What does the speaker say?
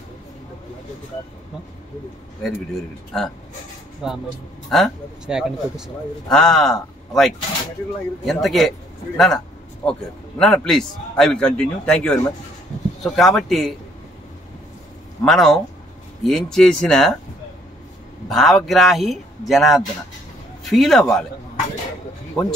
Very good, very good. Right. ఎంతకే నానా, okay నాన్న, please I will continue. Thank you very much. So కాబట్టి మనం ఏం చేసినా భావగ్రాహి జనార్దన ఫీల్ అవ్వాలి. కొంచెం.